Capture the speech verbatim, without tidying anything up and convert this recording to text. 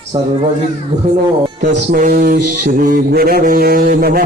సర్వవిఘ్నో తస్మై శ్రీ గురవే నమః.